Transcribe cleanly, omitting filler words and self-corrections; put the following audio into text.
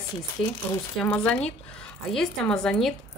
Российский, русский амазонит, а есть амазонит